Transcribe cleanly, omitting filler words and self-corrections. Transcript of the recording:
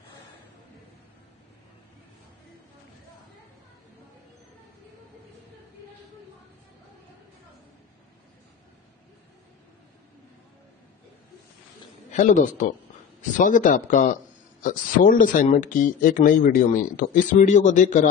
Hello दोस्तों, स्वागत है आपका सोल्ड असाइनमेंट की एक नई वीडियो में। तो इस वीडियो को देखकर।